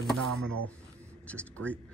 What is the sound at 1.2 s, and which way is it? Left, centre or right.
Speech, centre.